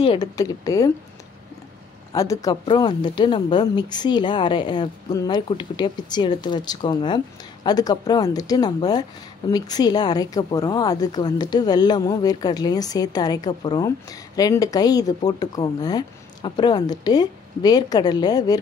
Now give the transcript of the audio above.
எடுத்துக்கிட்டு அதுக்கப்புறம் வந்துட்டு நம்ம மிக்சியில் இந்த மாதிரி குட்டி குட்டியாக பிச்சு எடுத்து வச்சுக்கோங்க. அதுக்கப்புறம் வந்துட்டு நம்ம மிக்சியில் அரைக்க போகிறோம். அதுக்கு வந்துட்டு வெல்லமும் வேர்க்கடலையும் சேர்த்து அரைக்க போகிறோம். 2 கை இது போட்டுக்கோங்க. அப்புறம் வந்துட்டு வேர்க்கடலை.